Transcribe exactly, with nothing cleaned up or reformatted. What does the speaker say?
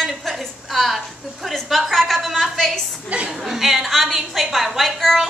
Who put his uh, who put his butt crack up in my face, and I'm being played by a white girl.